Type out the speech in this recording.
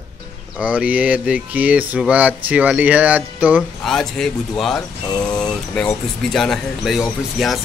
और ये देखिए सुबह अच्छी वाली है आज तो। आज है बुधवार और हमें ऑफिस भी जाना है। मेरी ऑफिस यहाँ से।